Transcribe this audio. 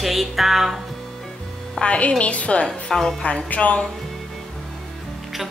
切一刀，把玉米笋放入盘中。准。